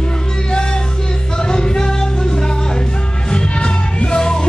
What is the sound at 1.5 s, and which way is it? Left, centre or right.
Music, left.